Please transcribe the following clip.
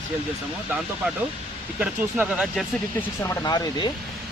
Sale చేసాము. దాంతోపాటు ఇక్కడ చూస్తున్నారు కదా, జెర్సీ 56 అనమాట నారు ఇది.